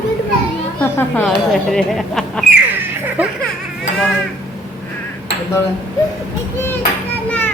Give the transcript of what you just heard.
ശരി. എന്താണ്? എന്താണ്?